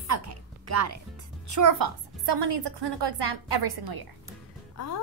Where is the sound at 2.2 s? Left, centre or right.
Right.